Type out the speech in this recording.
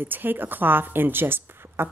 Take a cloth and just